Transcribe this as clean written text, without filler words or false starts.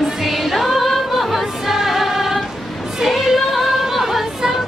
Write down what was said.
सेलो महोत्सव, सेलो महोत्सव।